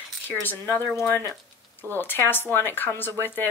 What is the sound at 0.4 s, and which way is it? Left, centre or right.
Speech, left.